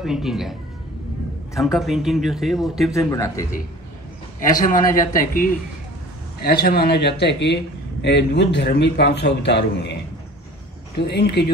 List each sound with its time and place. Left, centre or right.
0.0 s a man's voice: centre
2.9 s speech: centre
4.4 s speech: left
11.0 s speech: left